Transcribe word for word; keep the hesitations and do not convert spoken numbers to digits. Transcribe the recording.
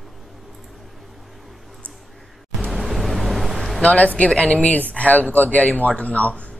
Now let's give enemies health because they are immortal now.